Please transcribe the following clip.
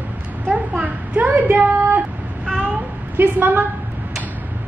Toda. Toda. Kiss mama.